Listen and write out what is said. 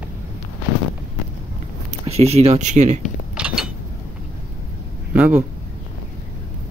Shu eshikni ochish kerak. Nima bu?